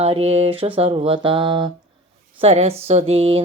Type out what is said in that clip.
കാര്യേഷു സർവദാ. സരസ്വതീ.